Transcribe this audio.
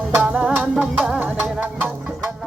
தானே நன்னா.